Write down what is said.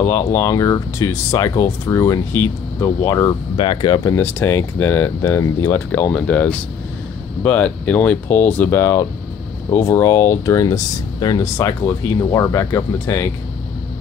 A lot longer to cycle through and heat the water back up in this tank than the electric element does, but it only pulls about overall during the cycle of heating the water back up in the tank.